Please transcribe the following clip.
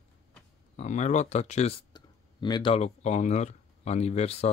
Am mai luat acest Medal of Honor aniversar.